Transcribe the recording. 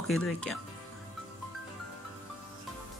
ചെയ്ത് വെക്കാം.